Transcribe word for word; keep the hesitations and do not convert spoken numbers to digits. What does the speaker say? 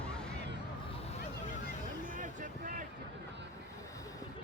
Мяч опять!